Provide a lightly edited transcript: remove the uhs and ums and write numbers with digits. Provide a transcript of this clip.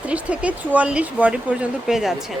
30 থেকে 44 বডি পর্যন্ত পেয়ে যাচ্ছেন।